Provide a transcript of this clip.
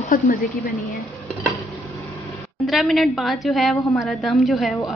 बहुत मज़े की बनी है। 15 मिनट बाद जो है वो हमारा दम जो है वो।